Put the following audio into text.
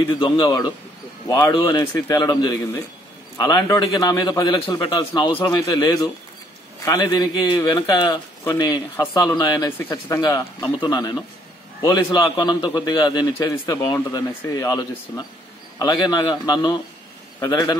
ఇది దొంగ వాడు అనేసి తేలడం జరిగింది. అలాంటి వాడికి నా మీద 10 లక్షలు పెట్టాల్సిన అవసరం అయితే లేదు. కానీ దీనికి వెనక కొన్ని హస్తాలు ఉన్నాయనేసి ఖచ్చితంగా నమ్ముతున్నా నేను. పోలీసులు ఆ కోణంతో కొద్దిగా దీన్ని ఛేదిస్తే బాగుంటుంది అనేసి ఆలోచిస్తున్నా. అలాగే నన్ను పెద్దరెడ్డి.